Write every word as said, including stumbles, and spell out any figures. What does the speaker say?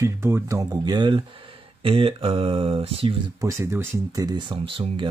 Tweetbot dans Google. Et euh, si vous possédez aussi une télé Samsung.